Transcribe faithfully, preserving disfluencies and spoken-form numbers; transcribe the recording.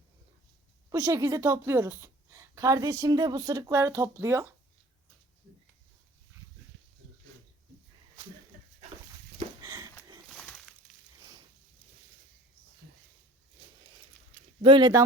Bu şekilde topluyoruz. Kardeşim de bu sırıkları topluyor. Böyle.